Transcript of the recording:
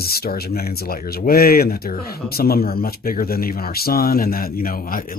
Stars are millions of light years away, and that some of them are much bigger than even our sun, and that, you know,